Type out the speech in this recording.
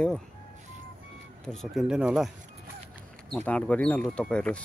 हो, तर सकिँदैन होला। म त आँट गरिनँ। लु तपाईँहरू।